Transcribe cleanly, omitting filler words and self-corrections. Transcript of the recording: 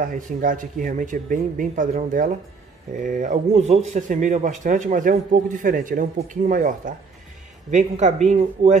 Esse engate aqui realmente é bem, bem padrão dela. Alguns outros se assemelham bastante, mas é um pouco diferente, ele é um pouquinho maior, tá? Vem com cabinho USB.